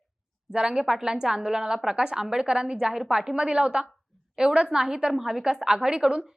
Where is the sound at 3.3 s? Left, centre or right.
Right.